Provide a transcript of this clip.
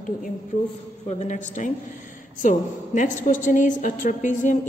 To improve for the next time. So next question is, a trapezium.